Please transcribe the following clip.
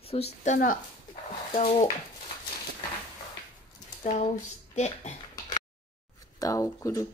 そしたら蓋をして、蓋をくる。